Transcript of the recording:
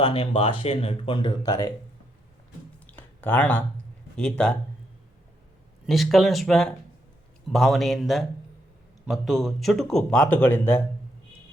ಎಂಬ ಆಶೆಯನ್ನು ಇಟ್ಕೊಂಡಿರ್ತಾರೆ. ಕಾರಣ, ಈತ ನಿಷ್ಕಲ್ಮಶ ಭಾವನೆಯಿಂದ ಮತ್ತು ಚುಟುಕು ಮಾತುಗಳಿಂದ.